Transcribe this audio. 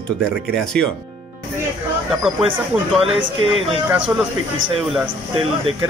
De recreación. La propuesta puntual es que en el caso de los pico y cédulas del decreto